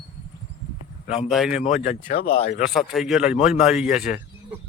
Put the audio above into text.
રામભાઈની મોજ જ છે ભાઈ, વરસાદ થઈ ગયો એટલે મોજમાં આવી ગયા છે.